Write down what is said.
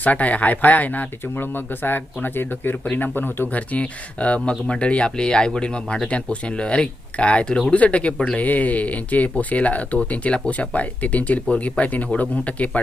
आहे, हायफाय आहे ना, त्याच्यामुळं मग कसा कोणाच्या डोक्यावर परिणाम पण होतो. घरची मग मंडळी, आपले आई वडील मग भांडत्यान पोसेनलं, अरे काय तुला हुडूच टक्के पडलं हे, यांचे पोसेला तो त्यांचेला पोशा पाय, ते त्यांचे पोरगी पाय, त्याने होडं बहु टक्के.